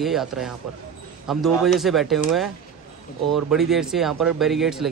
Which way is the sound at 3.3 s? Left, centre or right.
Centre.